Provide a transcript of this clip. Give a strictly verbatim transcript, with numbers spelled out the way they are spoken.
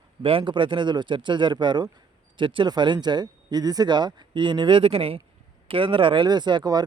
Bank ప్రతినిధులు చర్చలు జరిపారు. చర్చలు ఫలించాయి. ఈ దిశగా ఈ నివేదికని కేంద్ర రైల్వే శాఖ వారు.